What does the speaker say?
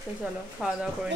তো চলো খাওয়া দাওয়া করে।